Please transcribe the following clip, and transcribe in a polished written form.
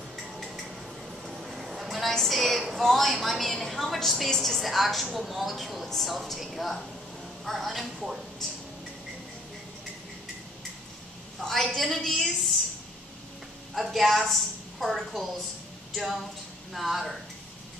And when I say volume, I mean how much space does the actual molecule itself take up, are unimportant. The identities of gas particles don't matter.